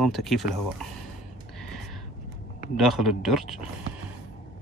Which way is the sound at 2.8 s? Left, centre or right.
Centre.